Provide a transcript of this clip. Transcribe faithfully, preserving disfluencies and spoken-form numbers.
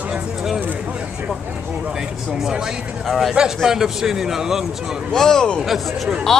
Thank you so much. All right. Best band I've seen in a long time. Whoa! That's true.